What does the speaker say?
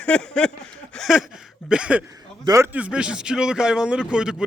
400-500 kiloluk hayvanları koyduk buraya.